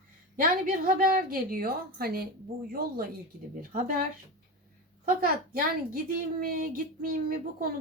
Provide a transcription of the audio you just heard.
Yani bir haber geliyor. Hani bu yolla ilgili bir haber. Fakat yani gideyim mi gitmeyeyim mi bu konuda.